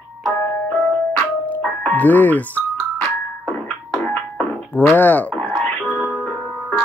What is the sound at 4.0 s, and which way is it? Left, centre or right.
Music, centre.